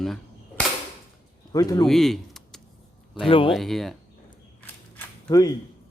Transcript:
นะ เฮ้ยทะลุ อุ้ยแรงไว้เฮีย เฮ้ย